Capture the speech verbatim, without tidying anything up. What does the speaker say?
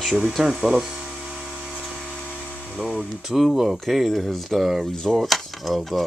Sure return, fellas. Hello, YouTube. Okay, this is the result of the